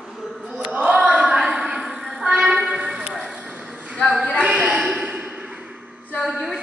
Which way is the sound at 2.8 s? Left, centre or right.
Right.